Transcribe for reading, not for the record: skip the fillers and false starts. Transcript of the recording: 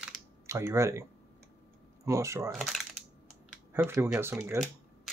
Are you ready? I'm not sure I am. Hopefully we'll get something good.